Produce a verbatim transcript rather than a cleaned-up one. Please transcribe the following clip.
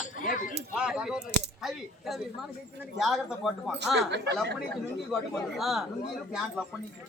ఏంటి? అవి జాగ్రత్త పట్టుకోండి. అప్పటి నుంచి లుంగీ కొట్టుకోండి, లుంగీలు ప్యాంట్లు అప్పటి నుంచి.